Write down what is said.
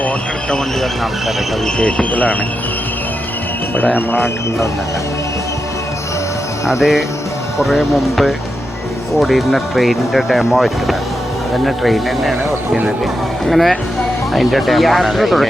Photo എടുക്കാൻ വേണ്ടി വരുന്ന ആൾക്കാരൊക്കെ വിദേശികളാണ്. ഇവിടെ നമ്മളെ നാട്ടിലുള്ളതൊന്നല്ല. അത് കുറേ മുമ്പ് ഓടിയിരുന്ന ട്രെയിനിന്റെ ഡെമോ വെച്ചതാണ്. അതന്നെ ട്രെയിൻ തന്നെയാണ് ഒറിജിനൽ. അങ്ങനെ അതിന്റെ ഡെമോ. യാത്ര.